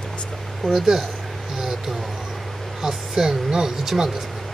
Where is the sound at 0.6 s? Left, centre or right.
Centre.